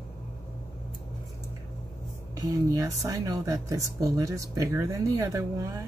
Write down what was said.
And yes, I know that this bullet is bigger than the other one.